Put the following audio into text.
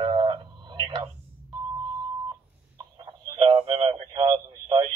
Newcastle. Memo for cars in the station.